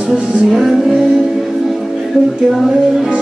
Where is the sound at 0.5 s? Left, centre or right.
Centre.